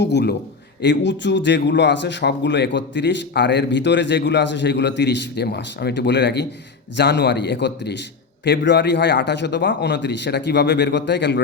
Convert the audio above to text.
উঁচুগুলো, এই উঁচু যেগুলো আছে সবগুলো 31, আর এর ভিতরে যেগুলো আছে সেগুলো 30। যে মাস আমি একটু বলে রাখি, জানুয়ারি 31, ফেব্রুয়ারি হয় 28 অথবা 29, সেটা কীভাবে বের করতে হয়?